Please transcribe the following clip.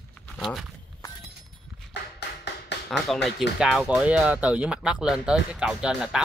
Đó. Đó, con này chiều cao của từ dưới mặt đất lên tới cái cầu trên là 8.